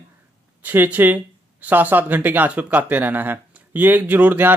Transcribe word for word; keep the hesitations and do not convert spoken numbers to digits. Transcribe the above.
छः छः सात सात घंटे की आंच पे पकाते रहना है। ये एक जरूर ध्यान।